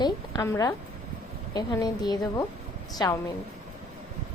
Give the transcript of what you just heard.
আমরা এখানে দিয়ে দেবো চাউমিন।